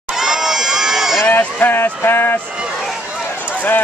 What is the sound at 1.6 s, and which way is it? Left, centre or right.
Speech, left.